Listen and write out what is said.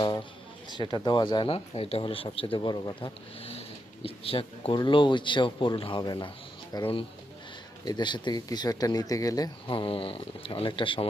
সেটা দেওয়া যায় না। এটা হলো সবচেয়ে বড় কথা। ইচ্ছা করলেও ইচ্ছাও পূরণ হবে না, কারণ এদেশে থেকে কিছু একটা নিতে গেলে অনেকটা সময়।